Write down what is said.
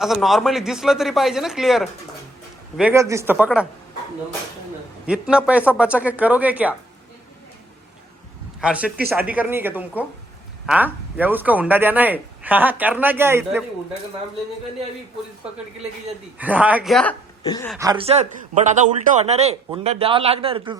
असं नॉर्मली दिसलं तरी पाहिजे ना, क्लिअर. वेगळंच दिसतं. पकडा. इतना पैसा बचा के करोगे क्या? हर्षद की शादी करनी है क्या तुमको? हाँ, या उसका हुंडा देना है? हाँ, करना क्या है इतने? हुंडा का नाम लेने का नहीं, अभी पुलिस पकड़ के लेके जाती. हा क्या हर्षद? बट आता उलट होणार आहे, हुंडा द्यावा लागणार आहे तुझं.